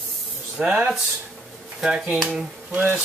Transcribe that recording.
There's that. Packing list.